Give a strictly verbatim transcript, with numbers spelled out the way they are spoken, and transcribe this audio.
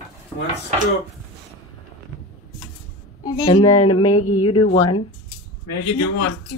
One scoop. And then, And then Maggie, you do one. Maggie, do one.